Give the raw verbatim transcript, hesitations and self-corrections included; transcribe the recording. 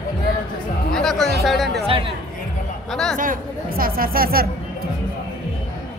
అన్న కొంచెం సైడ్ అండి అన్న. Sir sir sir sir.